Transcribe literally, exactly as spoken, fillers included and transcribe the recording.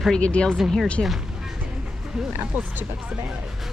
Pretty good deals in here too. Ooh, apples, two bucks a bag.